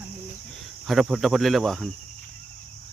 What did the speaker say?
હટા ફટાફટ લઈ લે વાહન.